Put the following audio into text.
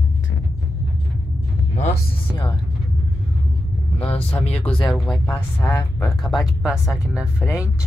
Nossa senhora. Nosso amigo Zero vai passar, vai acabar de passar aqui na frente.